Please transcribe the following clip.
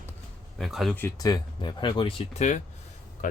네, 가죽 시트, 네, 팔걸이 시트.